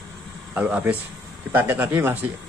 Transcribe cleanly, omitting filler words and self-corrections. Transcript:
Kalau habis dipakai tadi masih.